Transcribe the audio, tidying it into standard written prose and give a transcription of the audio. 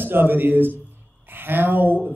Of it is how